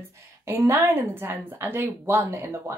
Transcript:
A 9 in the tens, and a 1 in the ones.